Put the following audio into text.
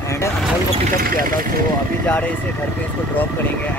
And अनमोल को pickup किया था, तो अभी जा रहे हैं इसे घर पे, इसको ड्रॉप करेंगे।